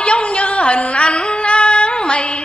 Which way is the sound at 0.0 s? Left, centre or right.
Left.